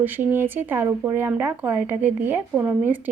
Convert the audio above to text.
বসিয়ে নিয়েছি, তার উপরে আমরা কড়াইটাকে দিয়ে 15 মিনিট।